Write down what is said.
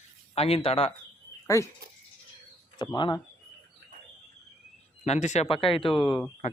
Angin tada. Hai, macam mana? Nanti saya pakai itu.